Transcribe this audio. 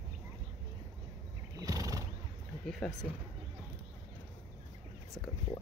Don't be fussy. That's a good boy.